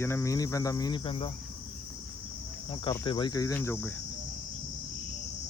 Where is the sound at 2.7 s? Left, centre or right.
Centre.